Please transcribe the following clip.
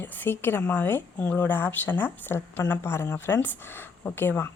சீக்கிரமாகவே உங்களோட ஆப்ஷனை செலக்ட் பண்ண பாருங்கள் ஃப்ரெண்ட்ஸ். ஓகேவா?